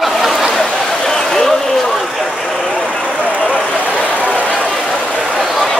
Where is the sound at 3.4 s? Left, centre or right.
Left.